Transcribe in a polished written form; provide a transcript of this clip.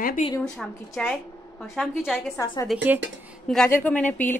मैं पी रही हूँ शाम की चाय, और शाम की चाय के साथ साथ देखिए गाजर को मैंने पील।